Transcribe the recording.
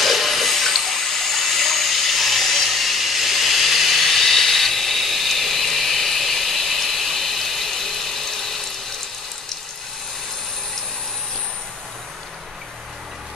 (no speech)